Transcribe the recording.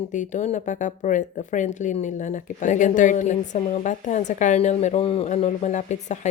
Dito, napaka-friendly nila, nakipag-entertain sa mga bata. Sa Carnel, merong ano, lumalapit sa